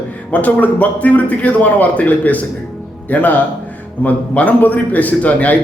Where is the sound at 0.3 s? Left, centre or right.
Left.